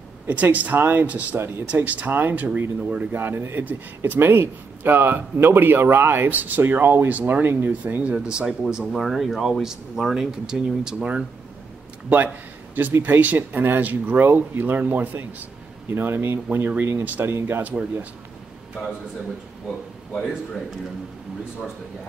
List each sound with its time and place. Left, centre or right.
0.3 s speech: right
3.1 s speech: right
7.1 s speech: right
8.3 s speech: centre
13.0 s speech: right